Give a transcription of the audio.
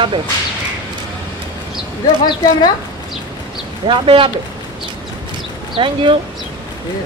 पे। इधर first camera. यहाँ पे, यहाँ पे। Thank you.